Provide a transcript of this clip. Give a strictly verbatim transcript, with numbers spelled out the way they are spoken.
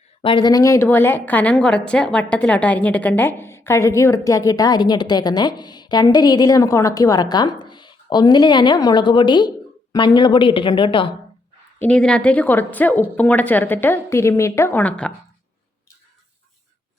വഴുതനങ്ങ ഇതുപോലെ കനം കുറച്ച് വട്ടത്തിലോട്ട് അരിഞ്ഞെടുക്കണ്ടേ. കഴുകി വൃത്തിയാക്കിയിട്ടാണ് അരിഞ്ഞെടുത്തേക്കുന്നത്. രണ്ട് രീതിയിൽ നമുക്ക് ഉണക്കി വറക്കാം. ഒന്നിൽ ഞാൻ മുളക് പൊടി മഞ്ഞൾ പൊടി ഇട്ടിട്ടുണ്ട് കേട്ടോ. ഇനി ഇതിനകത്തേക്ക് കുറച്ച് ഉപ്പും കൂടെ ചേർത്തിട്ട് തിരുമ്മിയിട്ട് ഉണക്കാം.